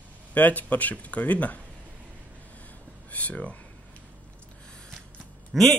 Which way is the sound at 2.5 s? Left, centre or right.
Left.